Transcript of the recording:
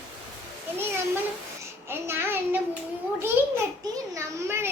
ഇനി നമ്മൾ, ഞാൻ എന്റെ മുടിയും കെട്ടി നമ്മൾ.